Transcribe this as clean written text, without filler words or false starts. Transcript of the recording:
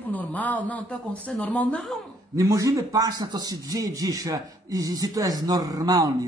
Normal, não, está acontecendo normal, não. Nie możemy patrzeć na to, co się dzieje dzisiaj i że to jest normalne.